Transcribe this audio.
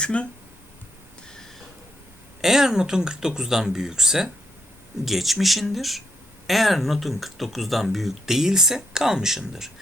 Mü? Eğer notun 49'dan büyükse geçmişindir. Eğer notun 49'dan büyük değilse kalmışındır.